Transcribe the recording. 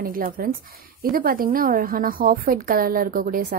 பண்ணிக்கலாம் ஃப்ரெண்ட்ஸ். இது பார்த்தீங்கன்னா அழகான ஹாஃப் ஒயிட் கலரில் இருக்கக்கூடிய.